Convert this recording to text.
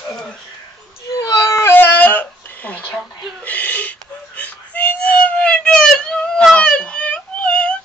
Laura. We killed him. He never got to watch it.